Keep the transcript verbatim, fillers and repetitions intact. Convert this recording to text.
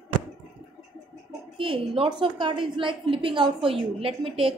Okay, lots of card is like flipping out for you. Let me take.